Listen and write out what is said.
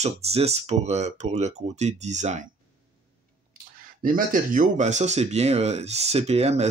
Sur 10 pour le côté design. Les matériaux, ben ça c'est bien, CPM.